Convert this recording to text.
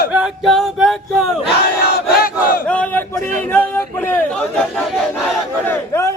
ಬೇಕು ಬೇಕು, ನ್ಯಾಯ ಕೊಡಿ, ನ್ಯಾಯ ಕೊಡಿ. ನ್ಯಾಯ.